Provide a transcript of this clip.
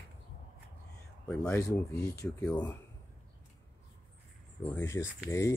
Foi mais um vídeo que eu registrei.